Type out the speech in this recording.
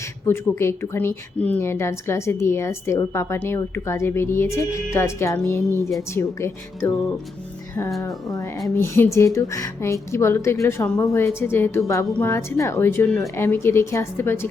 পুচকুকে একটুখানি ডান্স ক্লাসে দিয়ে আসতে। ওর পাপা নিয়ে ও একটু কাজে বেরিয়েছে, তো আজকে আমি নিয়ে যাচ্ছি ওকে। তো আমি যেহেতু কি বলতো, এগুলো সম্ভব হয়েছে যেহেতু বাবু মা আছে না, ওই জন্য অ্যামিকে রেখে আসতে পারছি।